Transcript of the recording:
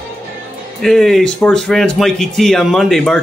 Hey, sports fans, Mikey T on Monday, March.